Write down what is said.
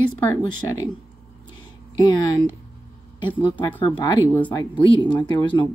This part was shedding, and it looked like her body was like bleeding, like there was no